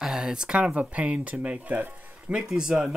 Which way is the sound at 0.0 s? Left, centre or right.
Centre.